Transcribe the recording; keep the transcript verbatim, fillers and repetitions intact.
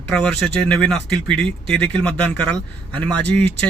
अठरा वर्षाचे नवीन असतील पिढी, ते देखील मतदान कराल. आणि माझी इच्छा.